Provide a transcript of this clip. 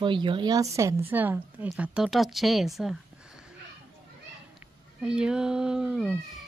Ua yuav ib ob xees xwb es kom tau roj tsheb xwb. Yog.